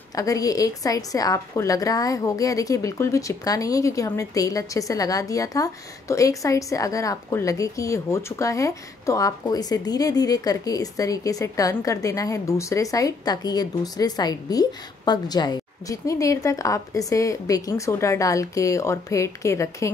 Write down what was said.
अगर ये एक साइड से आपको लग रहा है हो गया, देखिए बिल्कुल भी चिपका नहीं है क्योंकि हमने तेल अच्छे से लगा दिया था। तो एक साइड से अगर आपको लगे कि ये हो चुका है तो आपको इसे धीरे धीरे करके इस तरीके से टर्न कर देना है दूसरे साइड, ताकि ये दूसरे साइड भी पक जाए। जितनी देर तक आप इसे बेकिंग सोडा डाल के और फेंट के रखेंगे।